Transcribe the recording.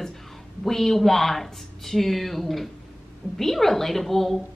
We want to be relatable.